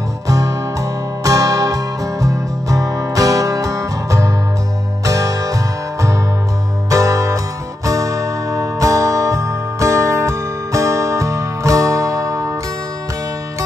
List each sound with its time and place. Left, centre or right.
0.3 s music: right